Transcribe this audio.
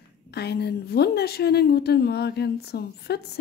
Einen wunderschönen guten Morgen zum 14.